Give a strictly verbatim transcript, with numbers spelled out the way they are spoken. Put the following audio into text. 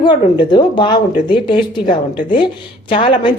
కూడా ఉండదు, బాగుంటుంది, టేస్టీగా ఉంటుంది, చాలా మంచి.